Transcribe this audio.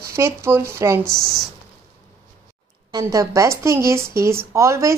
Faithful friends. And the best thing is, he is always